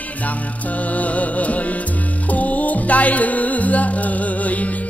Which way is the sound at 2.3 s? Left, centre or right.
Left.